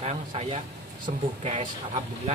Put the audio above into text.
Saya sembuh guys, alhamdulillah.